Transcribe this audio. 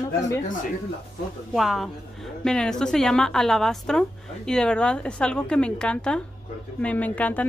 También. Wow. Miren, esto se llama alabastro y de verdad es algo que me encanta. Me encantan.